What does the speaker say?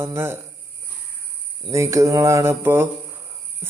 നീക്കങ്ങളാണ് ഇപ്പോൾ.